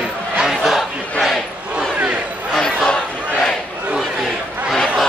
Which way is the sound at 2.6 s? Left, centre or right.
Centre.